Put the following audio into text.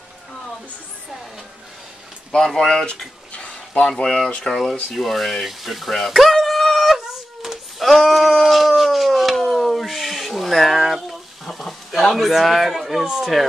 Oh, this is sad. Bon voyage, bon voyage, Carlos. You are a good crab. Carlos! Oh, snap. That is terrible.